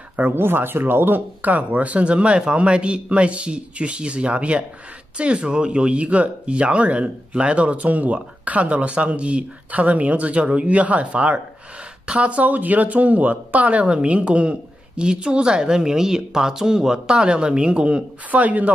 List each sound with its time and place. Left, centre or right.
0.3 s speech: right
18.3 s speech: right